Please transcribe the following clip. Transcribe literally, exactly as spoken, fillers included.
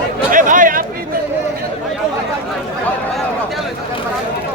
ভাই আপনি।